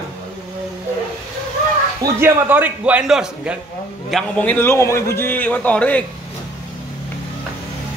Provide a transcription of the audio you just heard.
Fuji sama Torik gua endorse. Enggak ngomongin lu, ngomongin Fuji sama Torik.